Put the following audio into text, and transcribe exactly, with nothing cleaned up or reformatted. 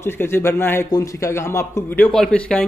कैसे भरना है, कौन सिखाएगा, हम आपको वीडियो कॉल पे सिखाएंगे।